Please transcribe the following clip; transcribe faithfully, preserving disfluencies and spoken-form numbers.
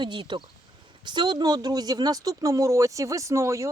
Діток. Все одно, друзі, в наступному році весною.